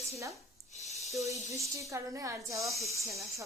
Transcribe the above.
ছিলাম, তো এই বৃষ্টির কারণে আর যাওয়া হচ্ছে না।